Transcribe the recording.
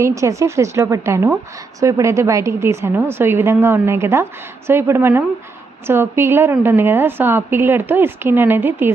Clean చేసి ఫ్రిడ్జ్లో పెట్టాను. సో ఇప్పుడైతే బయటికి తీసాను. సో ఈ విధంగా ఉన్నాయి కదా. సో ఇప్పుడు మనం పీలర్ ఉంటుంది కదా, సో ఆ పీలర్తో ఈ స్కిన్ అనేది.